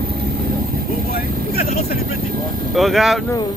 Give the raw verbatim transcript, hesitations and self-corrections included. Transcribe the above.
Oh boy, you guys are not celebrating. Oga, no.